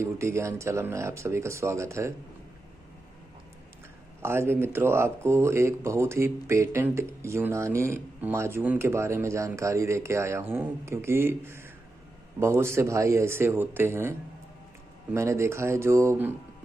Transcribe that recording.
बूटी ज्ञान चैनल में आप सभी का स्वागत है। आज मैं मित्रों आपको एक बहुत ही पेटेंट यूनानी माजून के बारे में जानकारी दे के आया हूँ, क्योंकि बहुत से भाई ऐसे होते हैं, मैंने देखा है जो।